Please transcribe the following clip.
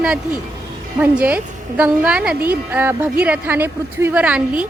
नदी म्हणजेच गंगा नदी भगीरथाने पृथ्वीवर आणली.